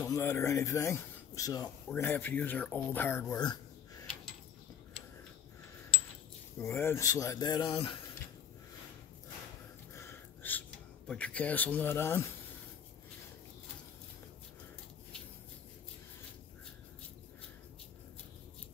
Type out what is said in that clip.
Nut or anything, so we're gonna have to use our old hardware. Go ahead and slide that on. Put your castle nut on.